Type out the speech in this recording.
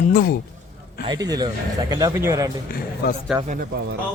പോവും. ആയിട്ടില്ലല്ലോ, second half ഇനി വരാണ്ട്. ഫസ്റ്റ് ഹാഫ് തന്നെ പവർ.